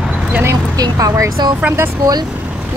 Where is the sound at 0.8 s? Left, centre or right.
Right.